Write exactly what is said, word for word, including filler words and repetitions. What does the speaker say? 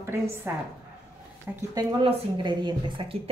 Prensado. Aquí tengo los ingredientes. Aquí